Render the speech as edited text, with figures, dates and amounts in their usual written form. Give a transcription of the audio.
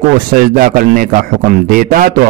को सजदा करने का हुक्म देता तो।